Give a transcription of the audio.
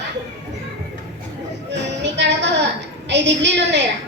నీకాడ ఒక 5 ఇడ్లీలు ఉన్నాయిరా.